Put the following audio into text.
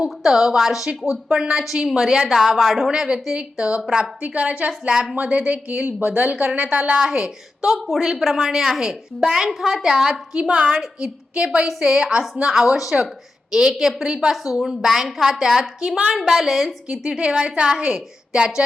मुक्त वार्षिक उत्पन्नाची मर्यादा वाढवण्याव्यतिरिक्त प्राप्तिकराच्या स्लॅबमध्ये देखील बदल करण्यात आला आहे. तो पुढील प्रमाणे आहे. बँक खात्यात किमान इतके पैसे असणं आवश्यक. 1 एप्रिल पासून बँक खात्यात किमान बॅलन्स किती ठेवायचा आहे त्याच्या